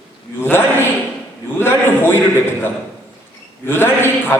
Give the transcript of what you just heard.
유달리 호의를 베푼다. 유달리.